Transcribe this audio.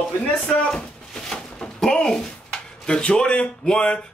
Open this up. Boom! The Jordan 1.